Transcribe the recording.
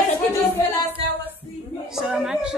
So I'm actually